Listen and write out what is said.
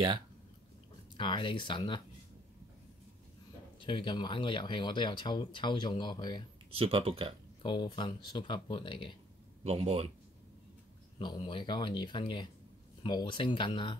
啊！艾利臣啊！最近玩個遊戲我都有抽中過佢嘅。 Super Book 嘅。高分 Super Boot 嚟嘅。龍門。龍門92分嘅，無升緊啊！